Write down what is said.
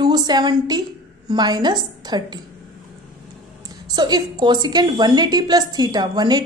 270 minus 30. So if cosecant 180 plus theta, 180